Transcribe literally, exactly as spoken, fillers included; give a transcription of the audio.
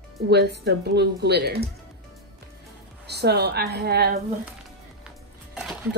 with the blue glitter. So I have the